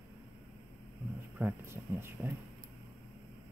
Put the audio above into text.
When I was practicing yesterday.